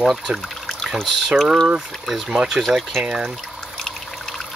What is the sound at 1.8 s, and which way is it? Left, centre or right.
Speech, centre.